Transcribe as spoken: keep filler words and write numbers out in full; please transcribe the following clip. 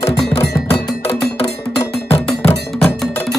(no speech)